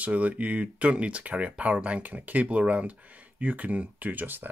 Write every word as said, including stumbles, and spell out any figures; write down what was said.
So that you don't need to carry a power bank and a cable around. You can do just that.